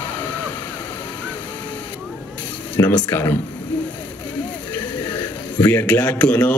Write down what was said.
Namaskaram. We are glad to announce.